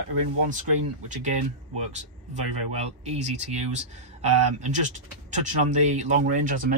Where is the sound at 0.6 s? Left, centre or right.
Right.